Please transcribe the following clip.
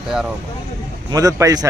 तयार हो. मदत पाहिजे.